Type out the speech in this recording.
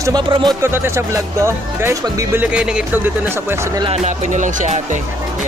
So, ma-promote ko to sa vlog ko. Guys, pag bibili kayo ng itlog dito na sa pwesto nila, hanapin nyo lang si ate.